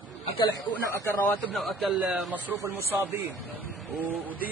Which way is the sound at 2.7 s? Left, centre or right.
Right.